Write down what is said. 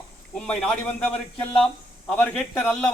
உம்மை நாடி வந்தவருக்கெல்லாம் அவர் கேட்ட நல்ல.